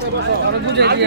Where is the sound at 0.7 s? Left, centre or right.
Right.